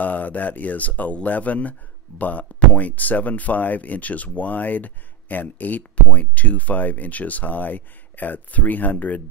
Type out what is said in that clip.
That is 11.75 inches wide and 8.25 inches high at 300